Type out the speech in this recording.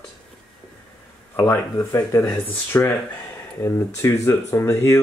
I like the fact that it has the strap and the two zips on the heel.